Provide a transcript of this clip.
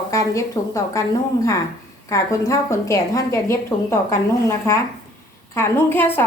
กันเย็บถุงต่อกันนุ่งค่ะ ค่ะคนเฒ่าคนแก่ท่านจะเย็บถุงต่อกันนุ่งนะคะ ค่ะนุ่งแค่